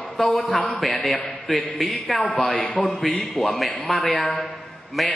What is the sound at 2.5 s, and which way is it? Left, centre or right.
Speech, left.